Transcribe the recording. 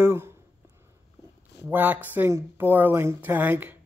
Waxing boiling tank.